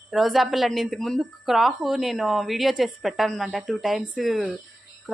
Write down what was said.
రోజాపిల్ అండి. ఇంతకుముందు క్రాప్ నేను వీడియో చేసి పెట్టాను అనమాట, 2 టైమ్స్.